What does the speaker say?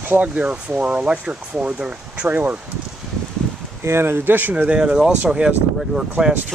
Plug there for electric for the trailer. And in addition to that, it also has the regular Class